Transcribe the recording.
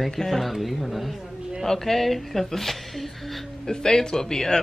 Thank you for not leaving us. Okay, because the Saints will be up.